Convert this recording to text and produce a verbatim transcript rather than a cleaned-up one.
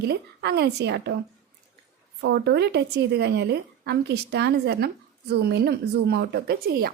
അങ്ങനെ ചെയ്യാം കേട്ടോ. ഫോട്ടോയിൽ ടച്ച് ചെയ്ത് കഴിഞ്ഞാൽ നമുക്ക് ഇഷ്ടാനുസരണം സൂമിനും സൂം ഔട്ടൊക്കെ ചെയ്യാം.